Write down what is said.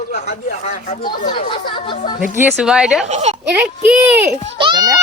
কি সুবা এটা? এটা কি?